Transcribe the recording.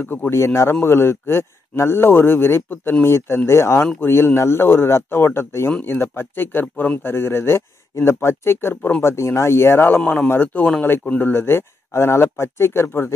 இருக்கக்கூடிய நரம்புகளுக்கு நல்ல ஒரு விரைப்புத்தன்மையை தந்து ஆண்குறியில் நல்ல ஒரு இரத்த ஓட்டத்தையும் இந்த பச்சை கற்பூரம் தருகிறது. இந்த பச்சை கற்பூரம் பார்த்தீங்கன்னா ஏராளமான மருத்துவ குணங்களை கொண்டுள்ளது. அதனால் பச்சை கற்பூரத்தை